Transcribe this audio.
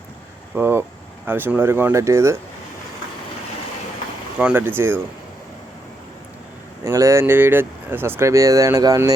അപ്പോൾ ആവശ്യമുള്ളവർ കോൺടാക്റ്റ് ചെയ്തു. നിങ്ങൾ എന്റെ വീഡിയോ സബ്സ്ക്രൈബ് ചെയ്താണ് കാണുന്നത്.